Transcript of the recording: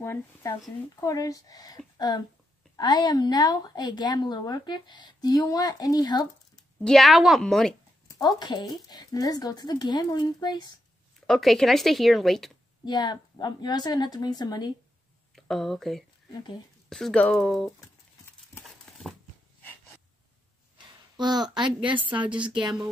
1,000 quarters. I am now a gambler worker. Do you want any help? Yeah, I want money. Okay, let's go to the gambling place. Okay, can I stay here and wait? Yeah, you're also gonna have to bring some money. Oh, okay. Okay. Let's go. Well, I guess I'll just gamble.